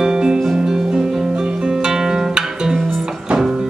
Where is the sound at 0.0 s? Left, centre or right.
Centre.